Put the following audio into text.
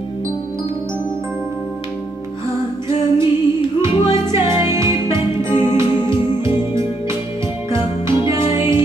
หากเธอมีหัวใจเป็นอื่น กับผู้ใด